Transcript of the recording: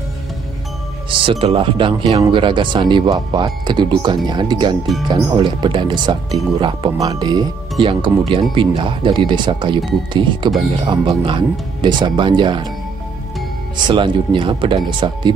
Setelah Dang Hyang Wiragasani wafat, kedudukannya digantikan oleh Pedanda Sakti Ngurah Pemade yang kemudian pindah dari Desa Kayu Putih ke Banjar Ambengan, Desa Banjar. Selanjutnya, Pedanda Sakti